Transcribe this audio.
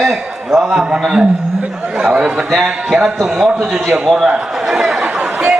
யோகா பண்ணல அவர். இப்ப கிணத்து மோட்டர் சுச்சியை போடுறார்.